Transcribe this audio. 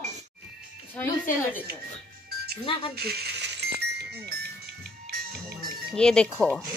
ये देखो।